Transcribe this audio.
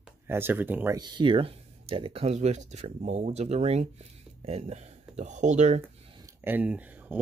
Has everything right here that it comes with, different modes of the ring and the holder. And